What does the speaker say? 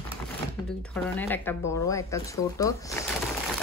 দুই ধরনের, একটা বড় একটা ছোট।